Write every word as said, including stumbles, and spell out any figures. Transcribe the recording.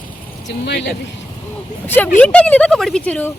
ചുമ്മാ. പക്ഷെ ബിടെക്കിൽ ഇതൊക്കെ പഠിപ്പിച്ചു.